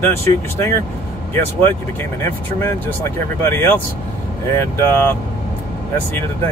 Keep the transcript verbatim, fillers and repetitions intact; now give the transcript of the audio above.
Done shooting your Stinger, guess what? You became an infantryman just like everybody else, and uh, that's the end of the day.